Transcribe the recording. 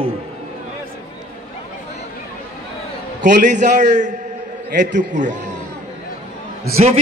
কলিজাৰ এটুকুৰা।